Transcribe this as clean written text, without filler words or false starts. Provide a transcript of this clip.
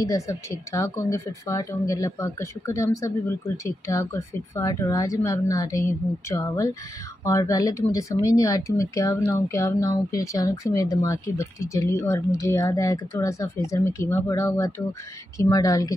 है सब ठीक ठाक होंगे, फिट फाट होंगे। अल्लाह पाक का शुक्र है हम सब भी बिल्कुल ठीक ठाक और फिट फाट। और आज मैं बना रही हूँ चावल। और पहले तो मुझे समझ नहीं आ रही थी मैं क्या बनाऊँ क्या बनाऊँ, फिर अचानक से मेरे दिमाग की बत्ती जली और मुझे याद आया कि थोड़ा सा फ्रीज़र में कीमा पड़ा हुआ, तो कीमा डाल के।